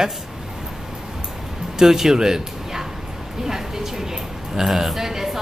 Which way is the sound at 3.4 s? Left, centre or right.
Centre.